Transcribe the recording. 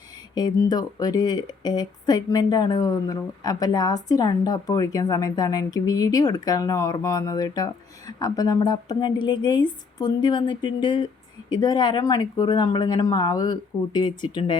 എന്തോ ഒരു എക്സൈറ്റ്മെന്റാണ് തോന്നുന്നു. അപ്പോൾ ലാസ്റ്റ് രണ്ടപ്പം ഒഴിക്കാൻ സമയത്താണ് എനിക്ക് വീഡിയോ എടുക്കാനുള്ള ഓർമ്മ വന്നത് കേട്ടോ. അപ്പോൾ നമ്മുടെ അപ്പം കണ്ടില്ലേ ഗൈസ്, പൊന്തി വന്നിട്ടുണ്ട്. ഇതൊരു അരമണിക്കൂർ നമ്മളിങ്ങനെ മാവ് കൂട്ടി വെച്ചിട്ടുണ്ടായിരുന്നു.